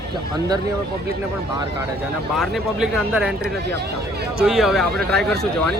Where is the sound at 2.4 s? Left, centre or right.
Centre.